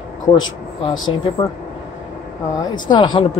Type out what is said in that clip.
Coarse sandpaper. It's not 100%